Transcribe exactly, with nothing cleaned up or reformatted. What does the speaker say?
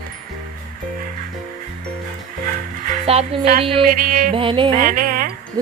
साथ में मेरी ये बहनें हैं।